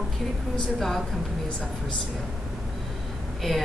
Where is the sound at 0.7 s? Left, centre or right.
Centre.